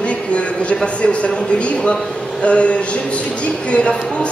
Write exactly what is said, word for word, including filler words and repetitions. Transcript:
Que, que j'ai passée au Salon du Livre, euh, je me suis dit que la France